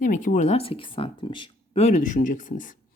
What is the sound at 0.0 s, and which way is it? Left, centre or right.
Speech, left.